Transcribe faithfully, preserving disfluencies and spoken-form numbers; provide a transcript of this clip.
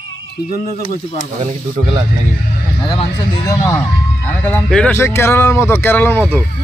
সেই জন্য তো কইতে পারবো। ওখানে কি দুটো গ্লাস নাকি? মাংস দিল না, আমি বললাম। এটা সেই কেরালার মতো, কেরালার মতো।